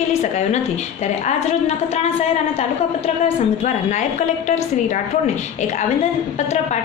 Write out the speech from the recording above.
શકાયો નથી. ત્યારે આજ રોજ નખત્રાણા શહેર અને તાલુકા પત્રકાર સંઘ દ્વારા નાયબ કલેક્ટર શ્રી રાઠોડને એક આવેદનપત્ર.